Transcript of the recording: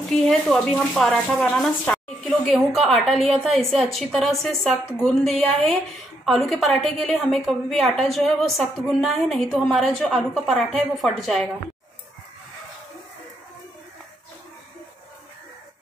है तो अभी हम पराठा बनाना स्टार्ट। 1 किलो गेहूं का आटा लिया था, इसे अच्छी तरह से सख्त गूंद लिया है। आलू के पराठे के लिए हमें कभी भी आटा जो है वो सख्त गूंदना है, नहीं तो हमारा जो आलू का पराठा है वो फट जाएगा।